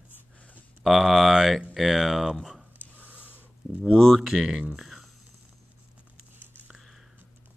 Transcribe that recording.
I am working.